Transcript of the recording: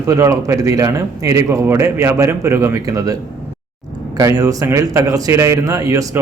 Dollar പരിധിയിലാണ് നേരിയ കുറവോടെ വ്യാപാരം പുരോഗമിക്കുന്നത്. കഴിഞ്ഞ ദിവസങ്ങളിൽ തകർച്ചയിലായിരുന്ന US.